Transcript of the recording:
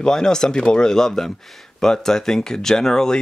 I know some people really love them, but I think generally